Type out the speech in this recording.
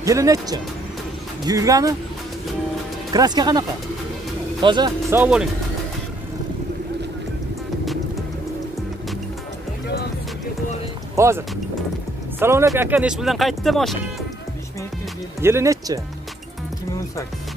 Yili nechi? Yurgani? Kraska qanaqa? Toza, sog' bo'ling. Hozir. Assalomu alaykum aka, necha puldan qaytdi mashina? 5250. Yili nechi? 2018.